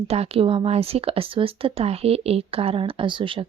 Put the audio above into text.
किंवा मानसिक अस्वस्थता हे एक कारण असू शकते.